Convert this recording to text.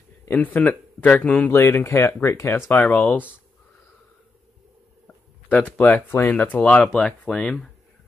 Infinite Dark Moonblade and Great Chaos Fireballs. That's Black Flame. That's a lot of Black Flame.